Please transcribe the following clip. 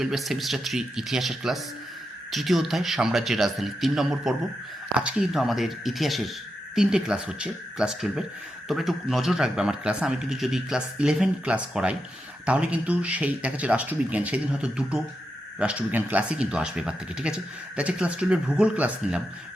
12-এর semester 3 ইতিহাসের class, তৃতীয় অধ্যায় সাম্রাজ্যের রাজধানী 3 নম্বর পর্ব। আজকে কিন্তু আমাদের ইতিহাসের তিনটে ক্লাস হচ্ছে ক্লাস 12-এর। তোমরা একটু নজর রাখবে আমার ক্লাসে। আমি কিন্তু যদি ক্লাস 11 ক্লাস করাই তাহলে কিন্তু সেই দেখা যাচ্ছে রাষ্ট্রবিজ্ঞান সেদিন হয়তো দুটো রাষ্ট্রবিজ্ঞান ক্লাসই কিন্তু আসবে এবার থেকে, ঠিক আছে। দেখা যাচ্ছে ক্লাস 12-এর ভূগোল ক্লাস নিলাম।